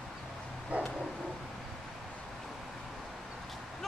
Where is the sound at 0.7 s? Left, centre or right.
Right.